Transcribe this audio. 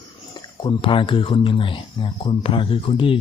คนพาลคือคนยังไงนะคนพาลคือคนที่